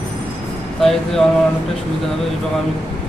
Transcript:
তাই এতে আমার অনেকটাই সুবিধা হবে এবং আমি।